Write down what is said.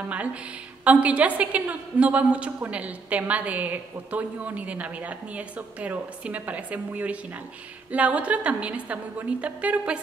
Mal. Aunque ya sé que no va mucho con el tema de otoño, ni de Navidad, ni eso, pero sí me parece muy original. La otra también está muy bonita, pero pues